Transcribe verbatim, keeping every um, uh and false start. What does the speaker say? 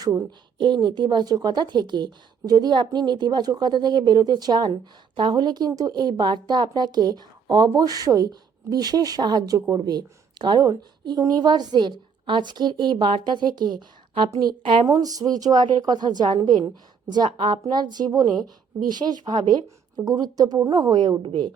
আসুন এই নেতিবাচকতা থেকে। যদি আপনি নেতিবাচকতা থেকে বেরোতে চান, তাহলে কিন্তু এই বার্তা আপনাকে অবশ্যই বিশেষ সাহায্য করবে, কারণ ইউনিভার্সের আজকের এই বার্তা থেকে আপনি এমন সুইচ ওয়ার্ডের কথা জানবেন যা আপনার জীবনে বিশেষভাবে গুরুত্বপূর্ণ হয়ে উঠবে।